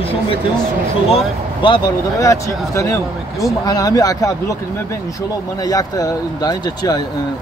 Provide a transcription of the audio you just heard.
Нишон метиҳем, иншолло. Ва бародаро, як чи гуфтанем, ана ҳами ака Абдулло ки мебин, иншолло, мана якта дар инҷа чи.